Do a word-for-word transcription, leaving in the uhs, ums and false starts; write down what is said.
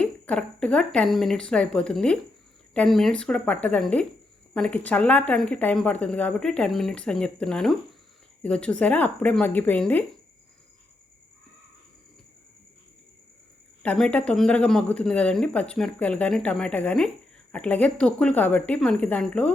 కరెక్ట్గా టెన్ మినిట్స్లో అయిపోతుంది. టెన్ మినిట్స్ కూడా పట్టదండి, మనకి చల్లారటానికి టైం పడుతుంది కాబట్టి టెన్ మినిట్స్ అని చెప్తున్నాను. ఇదిగో చూసారా, అప్పుడే మగ్గిపోయింది. టమాటా తొందరగా మగ్గుతుంది కదండి, పచ్చిమిరపకాయలు కానీ టమాటా కానీ. అట్లాగే తొక్కులు కాబట్టి మనకి దాంట్లో.